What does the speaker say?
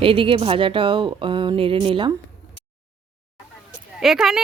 এদিকে ভাজাটাও নেড়ে নিলাম। এখানে।